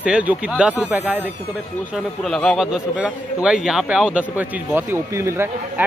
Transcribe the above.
Cell जो कि 10 रुपए का है, देख सकते हो भाई पोस्टर में पूरा लगा होगा 10 रुपए का। तो भाई यहाँ पे आओ, 10 रुपए की चीज़ बहुत ही ओपी मिल रहा है।